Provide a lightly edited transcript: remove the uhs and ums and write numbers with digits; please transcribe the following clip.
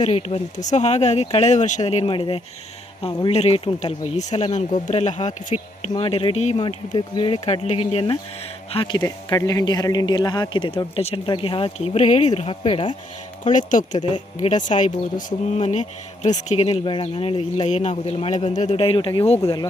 Rate ಬಂದಿತ್ತು. So ಹಾಗಾಗಿ ಕಳೆದ ವರ್ಷದಲ್ಲಿ ಏನು ಮಾಡಿದೆ, ಒಳ್ಳೆ ರೇಟ್ ಉಂಟಲ್ವ, ಈ ಸಲ ನಾನು ಗೊಬ್ಬರ ಎಲ್ಲ ಹಾಕಿ ಫಿಟ್ ಮಾಡಿ ರೆಡಿ ಮಾಡಿಡಬೇಕು ಹೇಳಿ ಕಡಲೆ ಹಿಂಡಿಯನ್ನು ಹಾಕಿದೆ. ಕಡಲೆ ಹಿಂಡಿ, ಹರಳು ಹಿಂಡಿ ಎಲ್ಲ ಹಾಕಿದೆ, ದೊಡ್ಡ ಜನರಾಗಿ ಹಾಕಿ. ಇವರು ಹೇಳಿದರು ಹಾಕಬೇಡ, ಕೊಳೆತೋಗ್ತದೆ, ಗಿಡ ಸಾಯ್ಬೋದು, ಸುಮ್ಮನೆ ರಿಸ್ಕಿಗೆ ನಿಲ್ಲಬೇಡ. ನಾನು ಹೇಳಿದೆ ಇಲ್ಲ, ಏನಾಗೋದಿಲ್ಲ, ಮಳೆ ಬಂದರೆ ಅದು ಡೈಲ್ಯೂಟಾಗಿ ಹೋಗುದಲ್ವ.